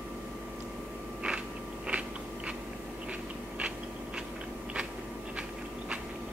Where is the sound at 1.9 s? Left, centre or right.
Centre.